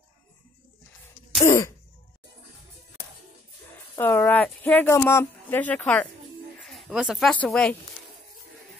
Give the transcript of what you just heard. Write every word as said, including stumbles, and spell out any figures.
Alright, here you go, Mom. There's your cart. It was a faster way.